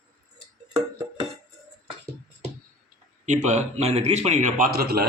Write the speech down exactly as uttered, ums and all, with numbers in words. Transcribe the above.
இப்போ நான் இந்த க்ரீஸ் பண்ணிக்கிற பாத்திரத்தில்.